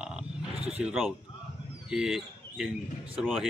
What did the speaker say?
सुशील राऊत हे सर्व हे.